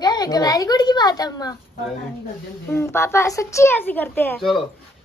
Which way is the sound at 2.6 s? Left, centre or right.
Centre.